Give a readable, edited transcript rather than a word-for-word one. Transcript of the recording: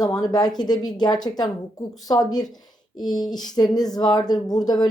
Zamanı belki de bir gerçekten hukuksal bir işleriniz vardır. Burada böyle.